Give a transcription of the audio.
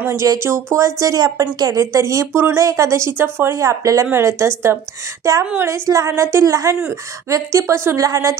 म्हणजे याचे उपवास जरी आपण केले तरीही पूर्ण एकादशीचं फळ हे आपल्याला मिळत असतं. त्यामुळेच लहानातील लहान व्यक्तीपासून लहानातील